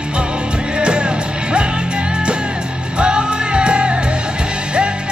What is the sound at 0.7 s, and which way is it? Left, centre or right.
Music, right.